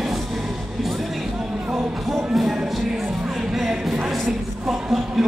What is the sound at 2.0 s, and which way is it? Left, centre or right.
Music, centre.